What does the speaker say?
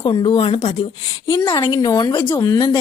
കൊണ്ടുപോവാണ് പതിവ്. ഇന്നാണെങ്കിൽ non veg ഒന്നും.